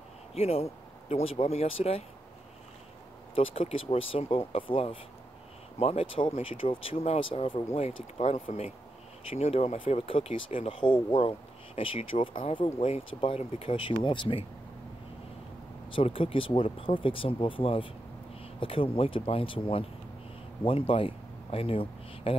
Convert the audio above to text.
You know, the ones you bought me yesterday? Those cookies were a symbol of love. Mom had told me she drove 2 miles out of her way to buy them for me. She knew they were my favorite cookies in the whole world, and she drove out of her way to buy them because she loves me. So the cookies were the perfect symbol of love. I couldn't wait to bite into one. One bite, I knew, and